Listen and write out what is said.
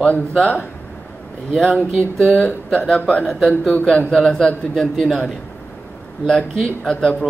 Khunsa yang kita tak dapat nak tentukan salah satu jantina dia, laki atau.